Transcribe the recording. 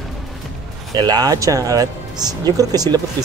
El hacha, a ver, yo creo que sí la puedo utilizar.